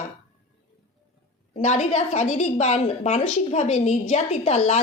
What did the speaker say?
নারীরা শারীরিক বা মানসিকভাবে নির্যাতিতা,